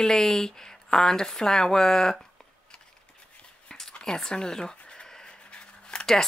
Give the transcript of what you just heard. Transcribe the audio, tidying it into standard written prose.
And a flower. Yes, and a little desk.